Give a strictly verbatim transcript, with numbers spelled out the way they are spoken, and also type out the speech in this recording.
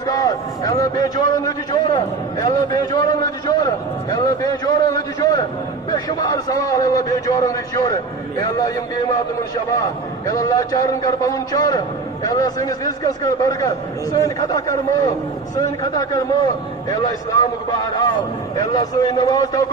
اے اللہ، بے جورن رٕژ جورٕ۔ اے اللہ، بے جورن رٕژ جورٕ۔ اے اللہ، بے جورن رٕژ جورٕ۔ بے شمار سوال، اے اللہ، بے جورن رٕژ جورٕ۔ اے اللہ، یِم بیمار تِمن شفا۔ اے اللہ، لاچارن کر پنُن چارٕ۔ اے اللہ، سٲنِس رزقس کر برکت۔ سٲنۍ خطا کر معاف، سٲنۍ خطا کر معاف۔ اے اللہ، اسلامُک بہر آو۔ اے اللہ، سٲنۍ نماز تھاو۔